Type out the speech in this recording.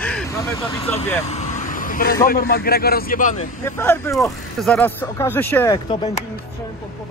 Mamy to, widzowie. Conor McGregor rozjebany. Nie fair było. Zaraz okaże się, kto będzie mistrzem.